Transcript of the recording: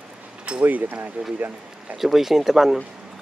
ជួយទៅខាងជួយទៅ ជួយគ្នាទៅបាន។